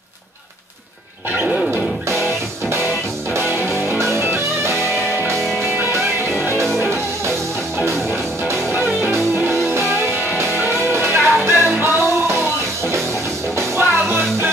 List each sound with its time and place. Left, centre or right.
1.4 s music: centre
4.0 s music: right
10.6 s music: right
13.7 s music: right